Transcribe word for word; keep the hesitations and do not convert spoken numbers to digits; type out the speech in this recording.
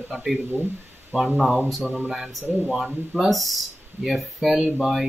Cut ചെയ്ത് പോവും, one ആവും. സോ നമ്മുടെ answer one plus F L by.